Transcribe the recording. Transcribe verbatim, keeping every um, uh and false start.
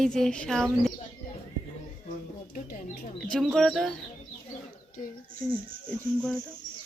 এই যে সামনে জুম করো তো, জুম করো তো।